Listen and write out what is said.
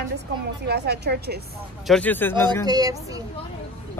Es como si vas a Church's. Church's es más grande. KFC.